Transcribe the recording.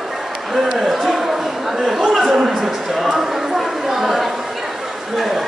네, 지금 네, 너무나 잘 어울리세요, 진짜. 감사합니다. 네.